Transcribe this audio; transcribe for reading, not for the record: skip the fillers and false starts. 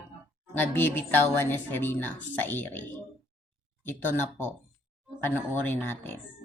Nga bibitawan niya si Rina sa ere. Ito na po, panoorin natin.